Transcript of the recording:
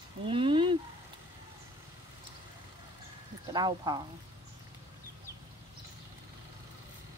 ក្តៅផង។